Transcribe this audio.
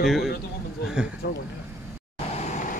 The third one or the woman's one? The third one, yeah.